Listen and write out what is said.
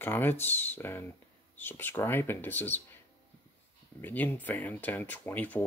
Comments and subscribe. And this is Minion Fan 1024.